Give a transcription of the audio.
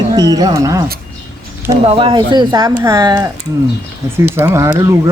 ปีแล้วนะ เพิ่นบอกว่าให้ซื้อ35 ให้ซื้อ35แล้วลูก